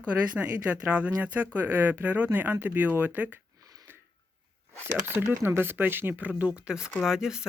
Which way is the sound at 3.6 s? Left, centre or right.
Right.